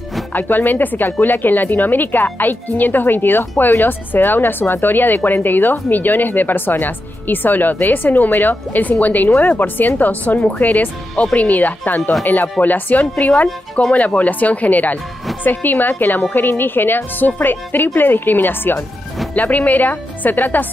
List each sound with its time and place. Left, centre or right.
0.3 s a woman's voice: left
12.0 s speech: centre
12.3 s a woman's voice: left